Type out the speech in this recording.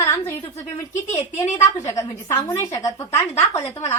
आमचं युट्यूबचं पेमेंट किती आहे ते नाही दाखवू शकत, म्हणजे सांगू नाही शकत. फक्त आम्ही दाखवलं तुम्हाला.